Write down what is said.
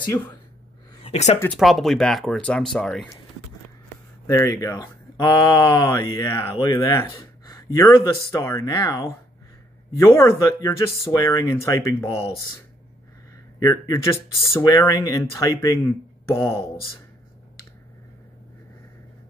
You. Except it's probably backwards. I'm sorry. There you go. Oh, yeah. Look at that. You're the star now. You're just swearing and typing balls. You're just swearing and typing balls.